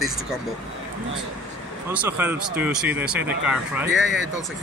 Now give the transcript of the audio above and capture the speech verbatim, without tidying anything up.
Easy to combo. Also helps to see the sided cards, right? Yeah, yeah, it also.